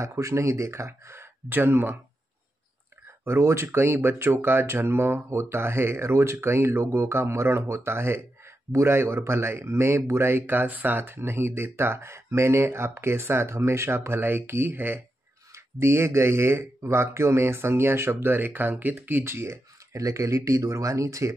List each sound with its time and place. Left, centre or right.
0.0 s speech: right
3.3 s speech: right